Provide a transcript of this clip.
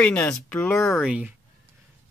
Blurry.